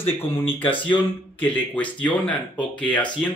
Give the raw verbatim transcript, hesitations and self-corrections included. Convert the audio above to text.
De comunicación que le cuestionan o que haciendo